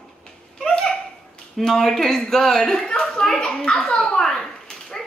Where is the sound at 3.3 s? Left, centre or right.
Left.